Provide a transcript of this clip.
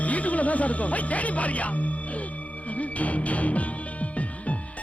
வீட்டுக்குள்ள தான் சார் இருக்கும். போய் தேடி பாருயா.